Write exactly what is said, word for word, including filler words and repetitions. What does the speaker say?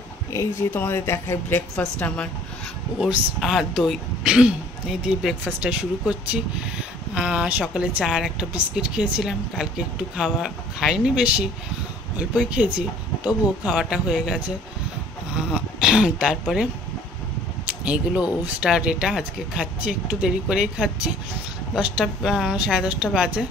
এই যে তোমাদের দেখাই ব্রেকফাস্ট আমার, ওটস আর দই, এই দিয়ে ব্রেকফাস্টটা শুরু করছি। সকালে চা আর একটা বিস্কিট খেয়েছিলাম, কালকে একটু খাওয়া খাইনি বেশি, অল্পই খেয়েছি, তবুও খাওয়াটা হয়ে গেছে। তারপরে এইগুলো ওটসটা আর এটা আজকে খাচ্ছি, একটু দেরি করেই খাচ্ছি, দশটা সাড়ে দশটা বাজে।